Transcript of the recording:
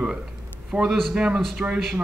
it. For this demonstration,